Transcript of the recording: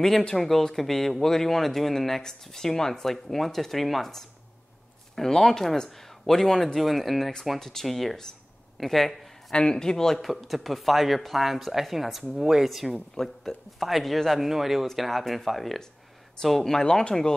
Medium-term goals could be, what do you want to do in the next few months, like 1 to 3 months. And long-term is, what do you want to do in the next 1 to 2 years, okay? And people like to put 5-year plans. I think that's way too, like 5 years, I have no idea what's going to happen in 5 years. So my long-term goal